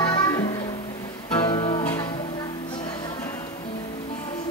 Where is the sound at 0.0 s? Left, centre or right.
Centre.